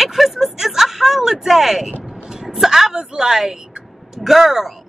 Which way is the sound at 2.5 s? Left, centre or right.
Centre.